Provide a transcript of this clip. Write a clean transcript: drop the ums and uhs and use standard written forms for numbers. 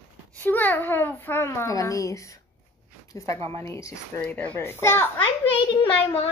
She went home with her mama. My niece. She's talking about my niece. She's 3. They're very close. So I'm braiding my mom.